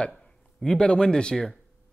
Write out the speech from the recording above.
You better win this year.